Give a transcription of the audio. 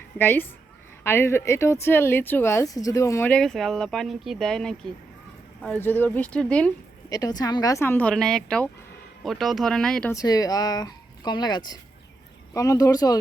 Guys. আর এটা হচ্ছে লিচু গাছ, যদি বা মরে গেছে, আল্লাহ পানি কি দেয় নাকি। আর যদি বা বৃষ্টির দিন। এটা হচ্ছে আম গাছ, আম ধরে নাই একটাও, ওটাও ধরে নাই। এটা হচ্ছে কমলা গাছ, কমলা ধরছে।